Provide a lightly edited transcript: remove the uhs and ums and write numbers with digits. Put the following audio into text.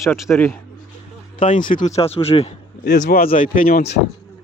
24. Ta instytucja służy, jest władza i pieniądz.